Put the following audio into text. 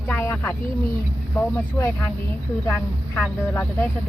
ใจอะค่ะที่มีโป๊ะมาช่วยทางนี้คือทางเดินเราจะได้สะด